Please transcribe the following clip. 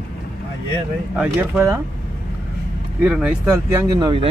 Ayer, Ayer fue, ¿verdad? Miren, ahí está el tianguis navideño.